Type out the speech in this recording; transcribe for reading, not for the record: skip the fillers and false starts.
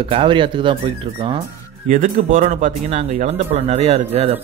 காவிரி ஆற்றுக்கு தான் போய்கிட்டு இருக்கோம். எதுக்கு போகிறோன்னு பார்த்தீங்கன்னா அங்கே இலந்த பழம் நிறையா இருக்குது. அதை